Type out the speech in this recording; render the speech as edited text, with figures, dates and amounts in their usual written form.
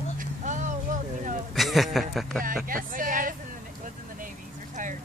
Oh, well, you know. Yeah, I guess so. My dad was in the Navy. He's retired.